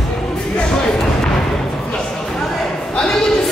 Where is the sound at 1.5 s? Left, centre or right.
Centre.